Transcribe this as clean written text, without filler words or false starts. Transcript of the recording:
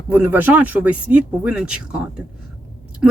Вони вважають, що весь світ повинен чекати.